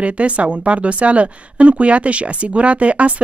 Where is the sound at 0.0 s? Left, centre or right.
Right.